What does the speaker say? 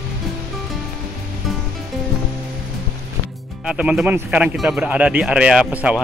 Nah, teman-teman, sekarang kita berada di area pesawahan.